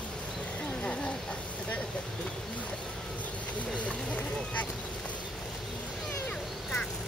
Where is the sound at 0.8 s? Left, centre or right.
Left.